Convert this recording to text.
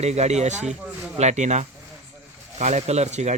गाडी अशी प्लॅटिना काळ्या कलरची गाडी.